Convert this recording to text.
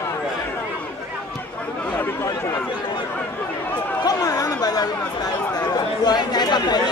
Come on, I don't bother with no style.